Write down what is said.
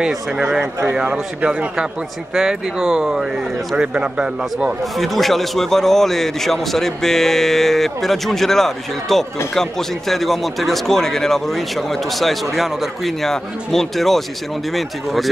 Inerente alla possibilità di un campo in sintetico, e sarebbe una bella svolta. Fiducia alle sue parole, diciamo, sarebbe per raggiungere l'apice, il top, un campo sintetico a Montefiascone che nella provincia, come tu sai, Soriano, Tarquinia, Monterosi, se non dimentico,